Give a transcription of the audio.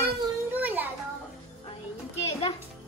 മുണ്ടൂലോ. എനിക്ക് ഇതാ.